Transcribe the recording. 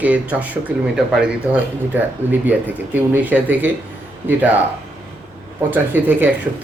400 kilometre পাড়ি দিতে হয়, যেটা লিবিয়া থেকে। তিউনিশিয়া থেকে যেটা 85 থেকে 100।